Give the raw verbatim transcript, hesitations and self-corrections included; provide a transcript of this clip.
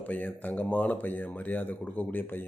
பையன், தங்கமான பையன், மரியாதை கொடுக்கக்கூடிய பையன்.